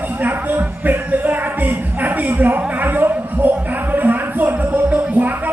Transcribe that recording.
อีกลำหนึ่งเป็นเรืออดีตรองนายกองค์การบริหารส่วนตำบลดงขวางครับ